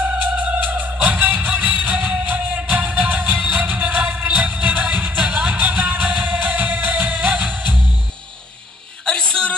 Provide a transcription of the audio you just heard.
ᱚᱠᱚᱭ ᱠᱩᱲᱤ ᱨᱮ ᱰᱟᱸᱰᱟ ᱠᱮ left right left right ᱪᱟᱞᱟᱜ ᱠᱟᱱᱟ ᱨᱮ᱾ ᱟᱨ ᱥᱩᱨ।